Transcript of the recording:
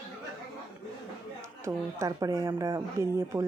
তো তারপরে আমরা বেরিয়ে পড়লাম।